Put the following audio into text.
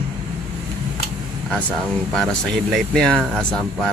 Asa ang para sa headlight niya, asa ang para.